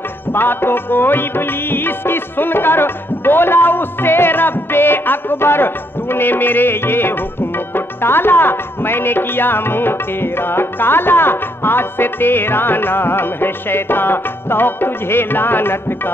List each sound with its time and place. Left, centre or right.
0.3 s music: left